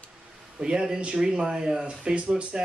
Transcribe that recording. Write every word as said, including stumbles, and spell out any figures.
Well, yeah, didn't you read my uh, Facebook status?